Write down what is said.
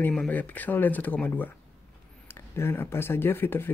5 megapiksel dan 1,2. Dan apa saja fitur-fitur